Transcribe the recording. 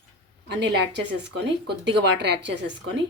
అన్నీ యాడ్ చేసేసుకొని కొద్దిగా వాటర్ యాడ్ చేసేసుకొని.